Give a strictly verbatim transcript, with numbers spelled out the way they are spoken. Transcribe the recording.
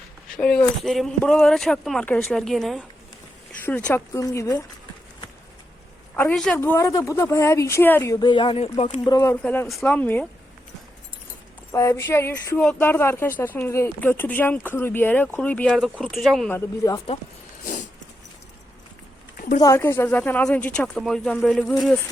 Şöyle göstereyim. Buralara çaktım arkadaşlar gene. Şurada çaktığım gibi. Arkadaşlar bu arada bu da bayağı bir işe yarıyor. Böyle yani bakın buralar falan ıslanmıyor. Bayağı bir şey yarıyor. Şu otlar da arkadaşlar şimdi götüreceğim kuru bir yere. Kuru bir yerde kurutacağım bunları bir hafta. Burada arkadaşlar zaten az önce çaktım, o yüzden böyle görüyorsunuz.